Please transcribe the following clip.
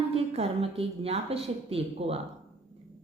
కి కర్మకి జ్ఞాపశక్తి ఎక్కువ.